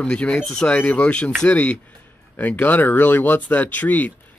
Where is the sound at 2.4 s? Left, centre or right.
Left.